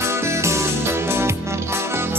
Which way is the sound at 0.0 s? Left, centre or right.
Right.